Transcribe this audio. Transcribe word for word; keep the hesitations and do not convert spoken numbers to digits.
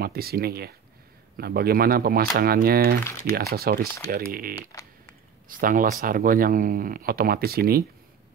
Otomatis ini ya. Nah, bagaimana pemasangannya di aksesoris dari stang las argon yang otomatis ini?